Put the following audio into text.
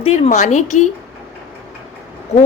মানে কি?